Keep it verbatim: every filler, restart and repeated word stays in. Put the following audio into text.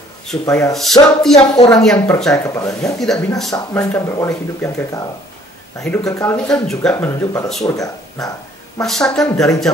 Supaya setiap orang yang percaya kepadanya tidak binasa, melainkan beroleh hidup yang kekal. Nah, hidup kekal ini kan juga menunjuk pada surga. Nah, masakan dari zaman